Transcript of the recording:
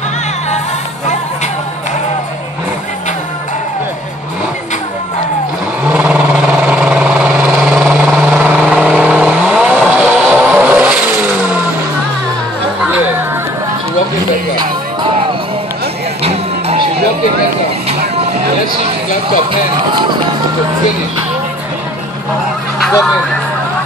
Yeah, she working better. She working better. Let's see if she got top 10 to finish. Come in.